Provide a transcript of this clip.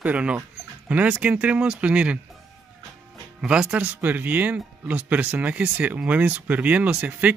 Pero no. Una vez que entremos, pues miren, va a estar súper bien, los personajes se mueven súper bien, los efectos.